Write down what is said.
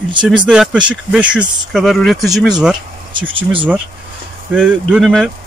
İlçemizde yaklaşık 500 kadar üreticimiz var, çiftçimiz var ve dönüme